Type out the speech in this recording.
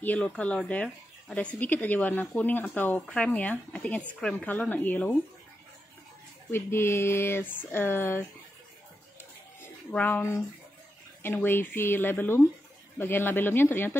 Yellow color there. Ada sedikit aja warna kuning atau krem ya. I think it's cream color, not yellow. With this round and wavy labellum. Bagian labellumnya ternyata.